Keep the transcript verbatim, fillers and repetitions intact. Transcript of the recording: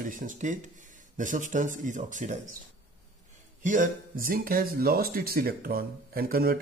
State, the substance is oxidized. Here, zinc has lost its electron and converted.